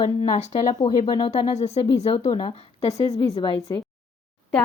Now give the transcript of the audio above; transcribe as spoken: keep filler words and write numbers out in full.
पण नाश्त्याला पोहे बनवताना जसे भिजवतो ना तसेच भिजवायचे. त्या.